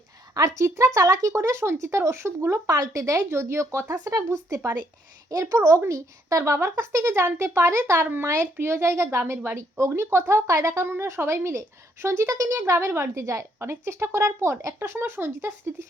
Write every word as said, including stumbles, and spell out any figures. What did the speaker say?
আর চিত্রা চালাকি করে সঞ্চিতার ওষুধগুলো পাল্টে দেয়, যদিও কথা সেটা বুঝতে পারে। এরপর অগ্নি তার বাবার কাছ থেকে জানতে পারে তার মায়ের প্রিয় জায়গা গ্রামের বাড়ি। অগ্নি, কথা ও কায়দা কানুনের সবাই মিলে সঞ্চিতাকে নিয়ে গ্রামের বাড়িতে যায়। অনেক চেষ্টা করার পর একটা সময় সঞ্চিতার স্মৃতি।